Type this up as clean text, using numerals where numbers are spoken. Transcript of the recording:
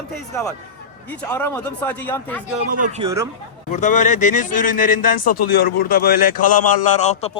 Tezgah bak. Hiç aramadım, sadece yan tezgahıma bakıyorum. Burada böyle deniz ürünlerinden satılıyor. Burada böyle kalamarlar, ahtapot.